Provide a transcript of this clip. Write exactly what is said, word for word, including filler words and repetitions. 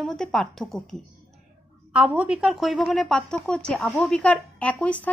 মধ্যে পার্থক্য কী? আবহবিকার ক্ষয়ীভবনের পার্থক্য হচ্ছে, আবহবিকার একই স্থানে।